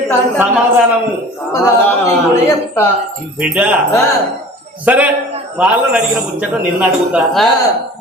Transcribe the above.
సమాధానము నేను కూడా చెప్తా. బిడ్డ, సరే, వాళ్ళని అడిగిన ముచ్చట నిన్ను అడుగుతా.